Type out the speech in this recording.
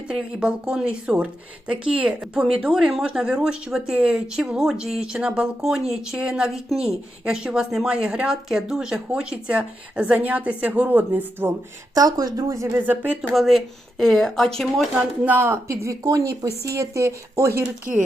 І балконний сорт. Такі помідори можна вирощувати чи в лоджії, чи на балконі, чи на вікні. Якщо у вас немає грядки, дуже хочеться зайнятися городництвом. Також, друзі, ви запитували, а чи можна на підвіконні посіяти огірки.